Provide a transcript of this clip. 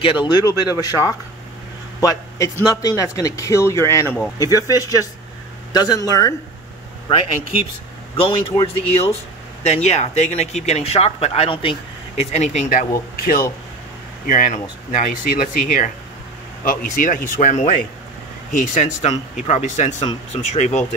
Get a little bit of a shock, but it's nothing that's going to kill your animal. If your fish just doesn't learn, right, and keeps going towards the eels, then yeah, they're going to keep getting shocked, but I don't think it's anything that will kill your animals. Now you see, let's see here. Oh, you see that? He swam away. He sensed them. He probably sensed some stray voltage.